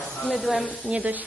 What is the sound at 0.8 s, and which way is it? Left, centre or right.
Music, right.